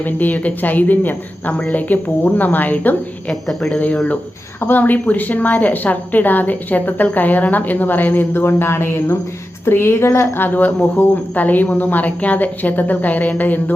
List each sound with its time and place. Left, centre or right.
0.0 s a woman's voice: left
3.4 s speech: centre
3.8 s a woman's voice: left
10.4 s a woman's voice: left